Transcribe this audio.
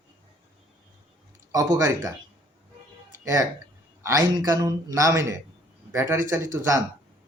অপকারিতা। ১. আইন কানুন না মেনে ব্যাটারি চালিত যান।